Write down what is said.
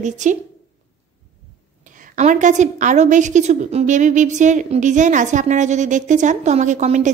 দিচ্ছি। আমার কাছে আরও বেশ কিছু বেবি বিবসের ডিজাইন আছে, আপনারা যদি দেখতে চান তো আমাকে কমেন্টে।